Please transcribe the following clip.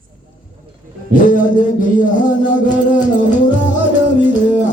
હે આજે ગયા નગર મુરાદ વીરે.